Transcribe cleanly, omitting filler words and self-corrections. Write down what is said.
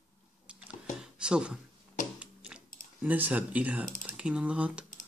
سوف نذهب إلى لكي نضغط.